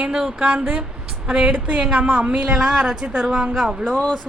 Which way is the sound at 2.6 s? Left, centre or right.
Centre.